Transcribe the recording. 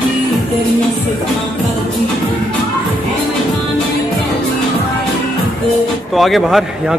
तो आगे बाहर यहाँ।